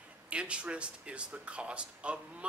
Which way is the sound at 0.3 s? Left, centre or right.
Centre.